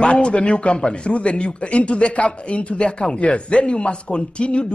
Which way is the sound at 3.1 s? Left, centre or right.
Left.